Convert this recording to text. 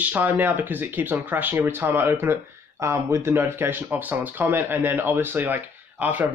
Time now because it keeps on crashing every time I open it with the notification of someone's comment. And then obviously, like, after I've